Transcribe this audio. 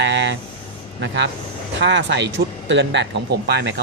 นะครับถ้าใส่ชุดเตือนแบตของผมไปหมายความ